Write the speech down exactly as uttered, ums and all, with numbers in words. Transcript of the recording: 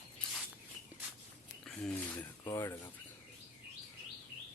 হুম, কয়টা কাপড়।